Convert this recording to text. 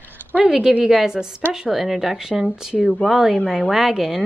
I wanted to give you guys a special introduction to Wally, my wagon.